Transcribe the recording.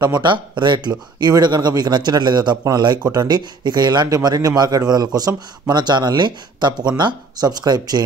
Tomato రేట్లు. ఈ video కనుక మీకు నచ్చినట్లయితే తప్పకుండా లైక్ కొట్టండి. ఇక ఇలాంటి మరిన్ని మార్కెట్ వివరాల కోసం మన ఛానల్ని తప్పకుండా సబ్స్క్రైబ్ చేయండి.